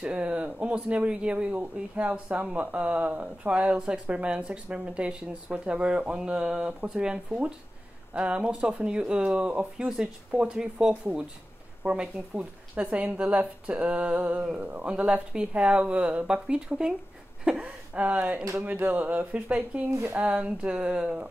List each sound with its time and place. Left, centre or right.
0.0 s speech: centre
19.7 s speech: centre